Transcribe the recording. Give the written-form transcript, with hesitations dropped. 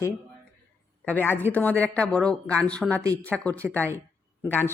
তবে আজকে তোমাদের একটা বড় গান শোনাতে ইচ্ছা করছে, তাই গান।